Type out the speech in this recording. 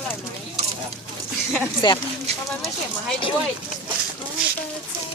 แซ่บ ทำไมไม่เก็บมาให้ด้วย